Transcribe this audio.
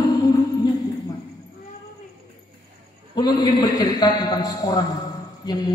Buruknya umat. Ulun ingin bercerita tentang seorang yang